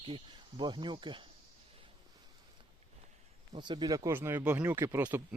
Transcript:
Такі багнюки. Ну, це біля кожної багнюки просто.